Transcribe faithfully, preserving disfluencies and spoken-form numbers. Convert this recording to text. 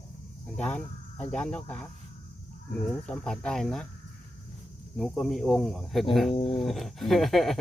อาจารย์อาจารย์เจ้าขาหนูสัมผัสได้นะ หนูก็มีองค์ โอ้อืม